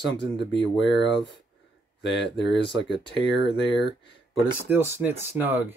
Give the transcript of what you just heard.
Something to be aware of, that there is like a tear there, but it still snits snug.